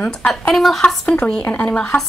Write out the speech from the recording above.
At Animal Husbandry and Animal